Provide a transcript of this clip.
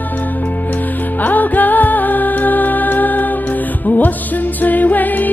Our God，我神最伟。